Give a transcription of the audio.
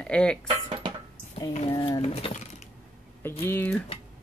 X and a U.